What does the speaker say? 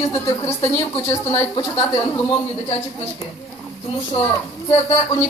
Їздити в Христанівку, чисто навіть почитати англомовні дитячі книжки. Тому що це те унікальне.